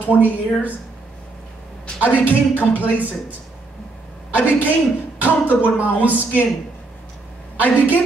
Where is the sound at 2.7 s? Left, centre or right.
Right.